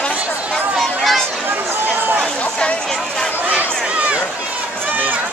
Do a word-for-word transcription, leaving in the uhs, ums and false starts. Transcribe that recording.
Sure. I mean.